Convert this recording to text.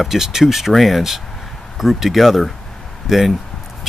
Just two strands grouped together, then